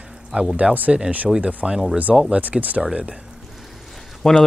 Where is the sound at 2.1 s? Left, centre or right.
Centre.